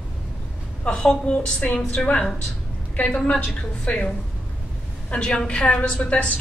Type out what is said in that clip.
A Hogwarts theme throughout gave a magical feel, and young carers with their